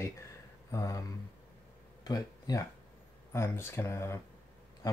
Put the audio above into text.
But yeah, I'm